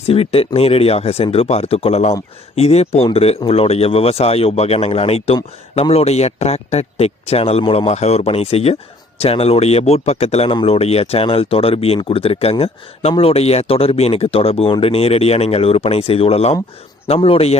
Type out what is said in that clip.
விட்டு நேரடியாக சென்று பார்த்து கொள்ளலாம். இதே போன்று உங்களுடைய விவசாய உபகரணங்கள் அனைத்தும் நம்மளுடைய tractor tech channel மூலமாக விற்பனை செய்ய சேனலுடைய போர்ட் பக்கத்தில் நம்மளுடைய சேனல் தொடர்பு எண் கொடுத்துருக்காங்க. நம்மளுடைய தொடர்பு எண்ணுக்கு தொடர்பு கொண்டு நேரடியாக நீங்கள் விற்பனை செய்து கொள்ளலாம். நம்மளுடைய